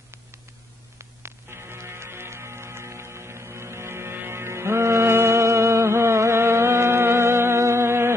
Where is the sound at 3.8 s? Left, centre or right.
Right.